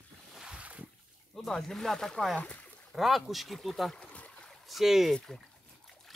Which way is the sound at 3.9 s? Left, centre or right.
Left.